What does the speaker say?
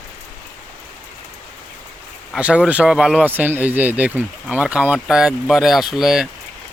আশা করি সবাই ভালো আছেন। এই যে দেখুন আমার খামারটা একবারে আসলে।